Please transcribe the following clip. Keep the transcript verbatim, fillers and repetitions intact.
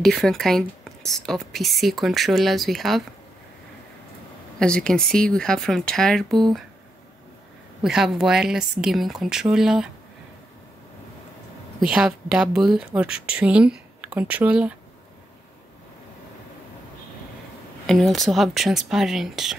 Different kinds of P C controllers we have. As you can see, we have from Tarbo, we have wireless gaming controller, we have double or twin controller, and we also have transparent.